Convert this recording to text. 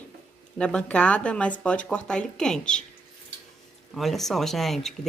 Na bancada, mas pode cortar ele quente. Olha só, gente, que